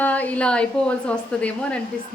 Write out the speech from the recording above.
ఇలా అయిపోవాల్సి వస్తుందేమో అని అనిపిస్తుంది.